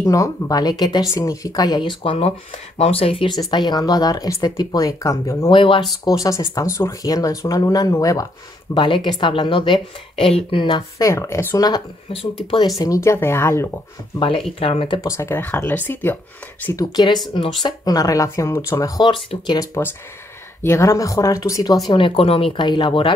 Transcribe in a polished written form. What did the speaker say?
¿Vale? ¿Qué te significa? Y ahí es cuando, vamos a decir, se está llegando a dar este tipo de cambio. Nuevas cosas están surgiendo, es una luna nueva, ¿vale? Que está hablando de el nacer, es un tipo de semilla de algo, ¿vale? Y claramente pues hay que dejarle sitio. Si tú quieres, no sé, una relación mucho mejor, si tú quieres pues llegar a mejorar tu situación económica y laboral,